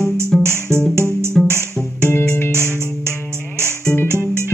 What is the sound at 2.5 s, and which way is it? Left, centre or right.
Music, right.